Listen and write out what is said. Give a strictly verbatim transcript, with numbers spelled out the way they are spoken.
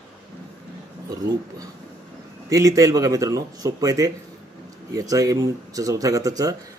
रूप ते लिहिता येईल बघा मित्रांनो, सोपं आहे ते. याचा एमच्या चौथ्या घाताचा.